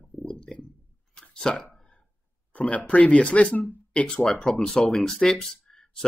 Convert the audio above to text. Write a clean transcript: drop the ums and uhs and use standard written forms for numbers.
with them. So, from our previous lesson, XY problem solving steps. So